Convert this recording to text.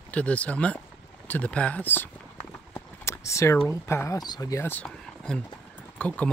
To the summit, to the pass, Serral Pass, I guess, and Cocamo.